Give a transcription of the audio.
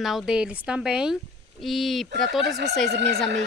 Canal deles também. E para todas vocês, minhas amigas.